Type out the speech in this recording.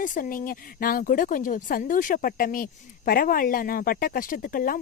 சொன்னீங்க, நாங்கள் கூட கொஞ்சம் சந்தோஷப்பட்டோமே, பரவாயில்ல, நான் பட்ட கஷ்டத்துக்கெல்லாம்.